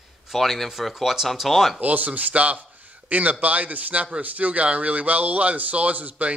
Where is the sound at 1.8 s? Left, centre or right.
Right.